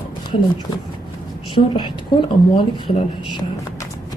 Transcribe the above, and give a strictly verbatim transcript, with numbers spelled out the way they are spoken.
خلينا نشوف شلون راح تكون أموالك خلال هالشهر.